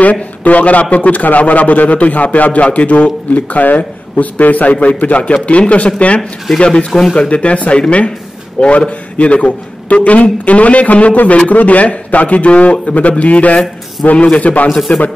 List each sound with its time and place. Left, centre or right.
0.0 s a man's voice: left
14.7 s speech: centre